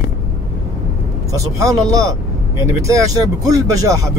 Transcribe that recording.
فسبحان الله، يعني بتلاقي هالشركة بكل بجاحة.